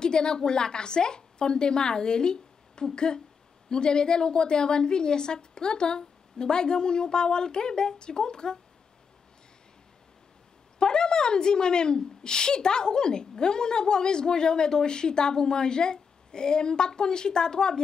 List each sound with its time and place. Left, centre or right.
0.0 s a woman's voice: left
10.8 s a woman's voice: left